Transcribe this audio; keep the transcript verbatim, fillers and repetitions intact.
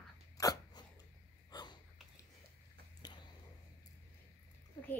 Okay.